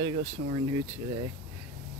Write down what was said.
Gotta go somewhere new today.